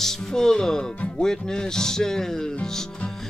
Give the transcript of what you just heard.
Full of witnesses.